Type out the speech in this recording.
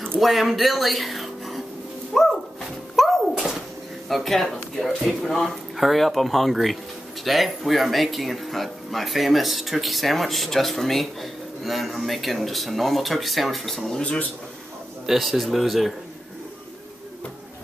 Wham dilly! Woo! Woo! Okay, let's get our apron on. Hurry up, I'm hungry. Today we are making my famous turkey sandwich just for me. And then I'm making just a normal turkey sandwich for some losers. This is loser.